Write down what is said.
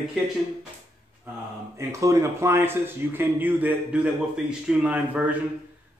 Kitchen, including appliances. You can do that with the streamlined version.